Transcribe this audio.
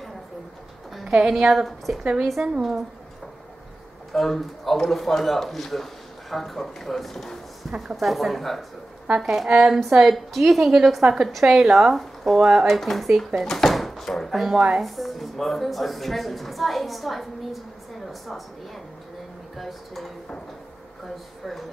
Okay, any other particular reason or? I want to find out who the hacker person is. Hacker person. The one who hacked it. Okay, so do you think it looks like a trailer or an opening sequence? Sorry. And why? Feels like a trailer. It's like it started from mise en scène, it starts at the end and then it goes through.